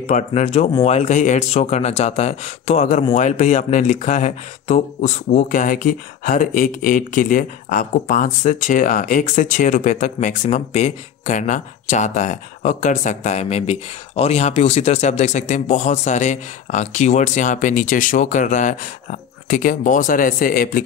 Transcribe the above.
Partner जो mobile का ही ads show करना चाहता है, तो अगर मोबाइल पे ही आपने लिखा है तो वो क्या है कि हर एक एड के लिए आपको 5 से 6, 1 से 6 रुपये तक मैक्सिमम पे करना चाहता है और कर सकता है मे बी। और यहाँ पे उसी तरह से आप देख सकते हैं बहुत सारे कीवर्ड्स यहाँ पे नीचे शो कर रहा है, ठीक है। बहुत सारे ऐसे।